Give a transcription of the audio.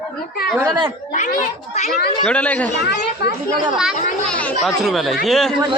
केवढ्याला आहे का? 5 रुपयाला आहे. हे?